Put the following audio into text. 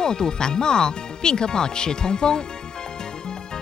过度繁茂，并可保持通风。